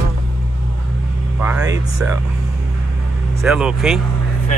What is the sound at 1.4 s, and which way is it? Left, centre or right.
Speech, centre.